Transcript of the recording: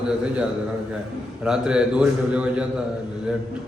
થઈ ગયા હતા, કારણ કે રાત્રે દોરીને લેવા ગયા હતા એટલે લેટ.